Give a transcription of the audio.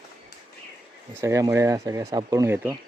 हे सगळ्या मळ्या सगळ्या साफ करून घेतो.